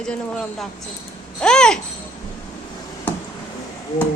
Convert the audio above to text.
ওই জন্য ওরম ডাকছে। এই!